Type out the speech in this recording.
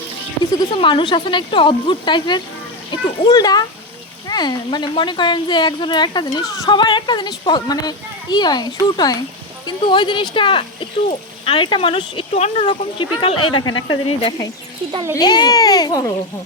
কিছু কিছু মানুষ আছে না একটু অদ্ভুত টাইপের, একটু উল্টা। হ্যাঁ, মানে মনে করেন যে একজনের একটা জিনিস, সবার একটা জিনিস মানে ই হয়, শুট হয়, কিন্তু ওই জিনিসটা একটু আরেকটা মানুষ একটু অন্যরকম টিপিক্যাল। এই দেখেন একটা জিনিস দেখাই। খিদা লেগে। করো।